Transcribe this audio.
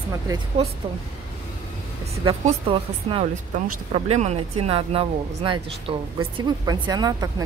Смотреть хостел. Я всегда в хостелах останавливаюсь, потому что проблема найти на одного. Вы знаете, что в гостевых пансионатах